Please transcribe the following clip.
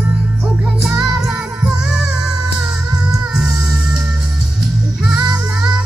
Ug halaran ka. Ihalad.